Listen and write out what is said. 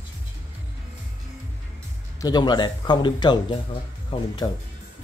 Nói chung là đẹp, không điểm trừ nha, không điểm trừ.